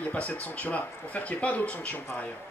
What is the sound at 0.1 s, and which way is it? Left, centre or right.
Speech, left.